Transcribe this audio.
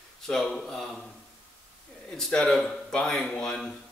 So instead of buying one,